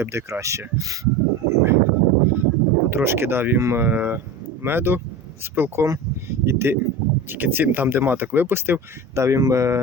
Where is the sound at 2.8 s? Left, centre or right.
Right.